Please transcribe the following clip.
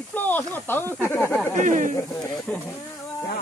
Ploj xwb mas tawv.